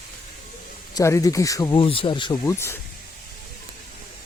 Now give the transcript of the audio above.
চারিদিকে সবুজ আর সবুজ।